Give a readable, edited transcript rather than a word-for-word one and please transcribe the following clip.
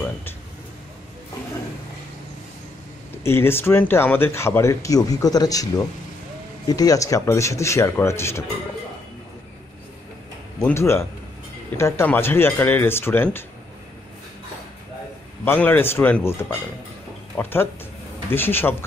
এই রেস্টুরেন্টে আমাদের খাবারের কি অভিজ্ঞতাটা ছিল, এটাই আজকে আপনাদের সাথে শেয়ার করার চেষ্টা করব। বন্ধুরা, এটা একটা মাঝারি আকারের রেস্টুরেন্ট, বাংলা রেস্টুরেন্ট বলতে পারেন, অর্থাৎ দেশি সব।